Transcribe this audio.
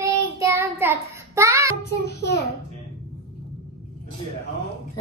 Big thumbs up. Bye. What's in here? At home?